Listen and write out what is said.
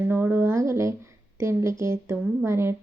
ನೋಡುವಾಗಲೇ ತಿನ್ನಲಿಕ್ಕೆ ತುಂಬಾ.